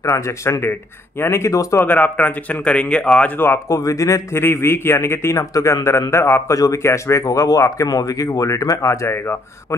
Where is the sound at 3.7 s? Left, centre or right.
Left.